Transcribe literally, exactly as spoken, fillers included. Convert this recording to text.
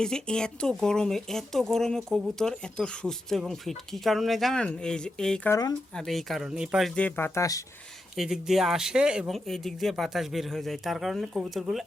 এই যে এত গরমে এত গরমে কবুতর এত সুস্থ এবং ফিট কী কারণে জানেন? এই যে এই কারণ আর এই কারণ, এই পাশ দিয়ে বাতাস এই দিক দিয়ে আসে এবং এই দিক দিয়ে বাতাস বের হয়ে যায়, তার কারণে কবুতরগুলো।